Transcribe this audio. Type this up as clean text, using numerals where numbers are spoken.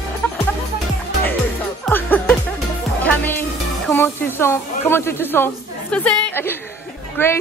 Camille, comment tu sens? Comment tu te sens? Stressée. Grace.